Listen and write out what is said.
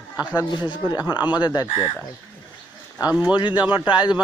আখরাত বিশ্বাস করি, এখন আমাদের দায়িত্ব এটা। আর মসজিদে আমরা টাইলস।